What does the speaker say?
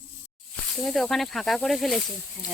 তুমি তো ওখানে ফাঁকা করে ফেলেছো।